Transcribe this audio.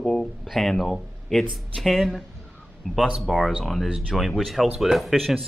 Panel. It's 10 bus bars on this joint, which helps with efficiency.